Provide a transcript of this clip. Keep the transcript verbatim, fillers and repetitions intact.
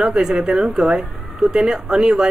ન કરી શકે તેને શું કહેવાય? તો તેને અનિવાર્ય.